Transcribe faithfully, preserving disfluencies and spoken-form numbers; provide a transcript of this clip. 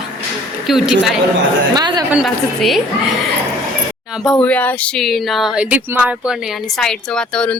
Cutie पाय माझा पण भाचूच आहे. भव्य अशी ना दीपमाळ पण आहे आणि साईडचं वातावरण.